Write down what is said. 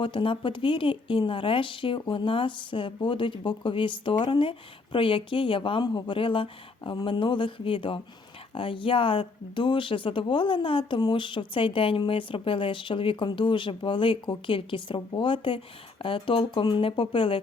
На подвір'ї, і нарешті у нас будуть бокові сторони, про які я вам говорила в минулих відео. Я дуже задоволена, тому що в цей день ми зробили з чоловіком дуже велику кількість роботи, толком не попили.